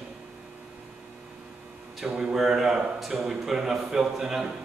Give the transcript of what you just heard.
Till we wear it out, till we put enough filth in it.